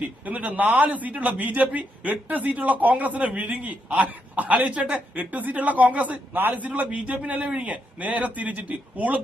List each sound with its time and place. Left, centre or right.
0.3 s a man's voice: right
6.3 s a man's voice: right